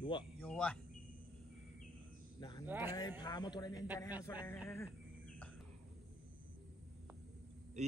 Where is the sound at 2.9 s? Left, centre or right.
Centre.